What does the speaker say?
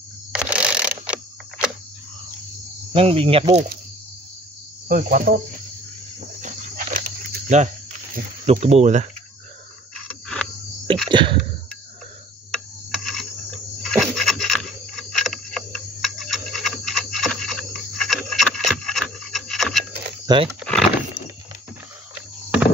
Đang bị nghẹt bô. Hơi quá tốt. Đây, đục cái bô này ra. Đấy.